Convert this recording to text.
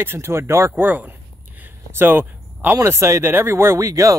Into a dark world. So I want to say that everywhere we go,